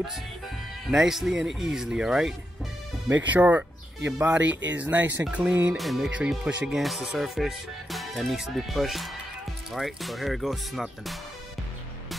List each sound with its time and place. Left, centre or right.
0.8 s speech: centre
3.1 s speech: right
5.8 s speech: centre
6.0 s speech: right
6.7 s speech: centre